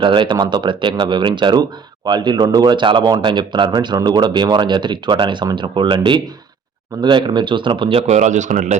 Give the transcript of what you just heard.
Brother అయితే మనతో ప్రత్యేకంగా వివరించారు. క్వాలిటీలు రెండు కూడా చాలా బాగుంటాయని చెప్తున్నారు ఫ్రెండ్స్. రెండు కూడా భీమవరం జాతి రిచ్వాటానికి సంబంధించిన కోళ్ళు అండి. ముందుగా ఇక్కడ మీరు చూస్తున్న పుంజ యొక్క వివరాలు చూసుకున్నట్లయితే.